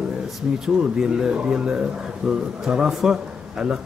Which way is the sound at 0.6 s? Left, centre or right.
Centre.